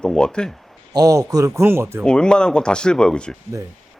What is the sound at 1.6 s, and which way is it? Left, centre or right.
Speech, right.